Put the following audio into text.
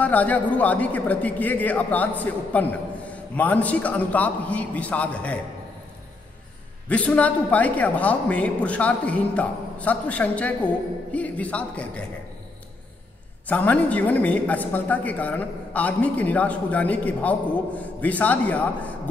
राजा, गुरु आदि के प्रति किए गए अपराध से उत्पन्न मानसिक अनुताप ही विषाद है। विश्वनाथ उपाय के अभाव में पुरुषार्थहीनता, सत्व संचय को ही विषाद कहते हैं। सामान्य जीवन में असफलता के कारण आदमी के निराश हो जाने के भाव को विषाद या।